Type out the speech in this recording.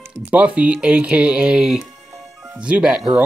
Buffy, aka Zubat Girl.